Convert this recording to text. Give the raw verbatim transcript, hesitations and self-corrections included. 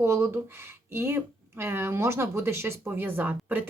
Холоду, і е, можна буде щось пов'язати. При